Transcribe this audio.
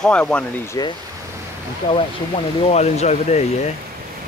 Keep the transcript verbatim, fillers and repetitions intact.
Hire one of these, yeah, and go out to one of the islands over there, yeah.